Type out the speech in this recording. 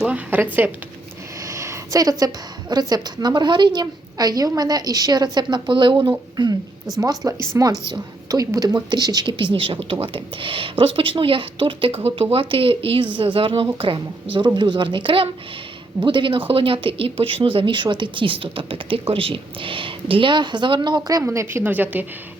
Рецепт. Цей рецепт на маргарині, а є в мене іще рецепт Наполеону з масла і смальцю. Той будемо трішечки пізніше готувати. Розпочну я тортик готувати із заварного крему. Зроблю заварний крем, буде він охолоняти, і почну замішувати тісто та пекти коржі. Для заварного крему необхідно взяти